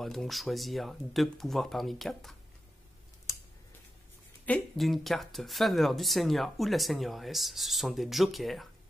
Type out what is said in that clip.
On va donc choisir deux pouvoirs parmi quatre. Et d'une carte faveur du seigneur ou de la seigneuresse, ce sont des jokers.